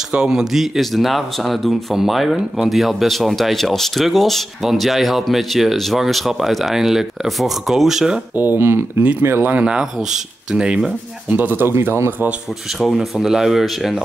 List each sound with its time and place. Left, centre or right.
0.1 s speech: centre
8.4 s speech: right
9.7 s speech: centre; by 11.9 s right
12.8 s speech: centre